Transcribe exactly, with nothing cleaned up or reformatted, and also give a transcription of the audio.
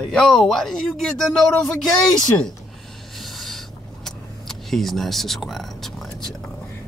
Yo, why didn't you get the notification? He's not subscribed to my channel.